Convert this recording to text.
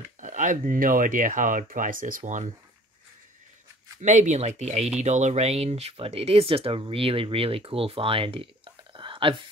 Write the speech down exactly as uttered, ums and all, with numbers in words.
I have no idea how I'd price this one. Maybe in like the eighty dollar range, but it is just a really, really cool find. I've